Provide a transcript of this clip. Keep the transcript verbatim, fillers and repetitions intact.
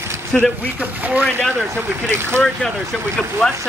So that we could pour into others, that we could encourage others, that we could bless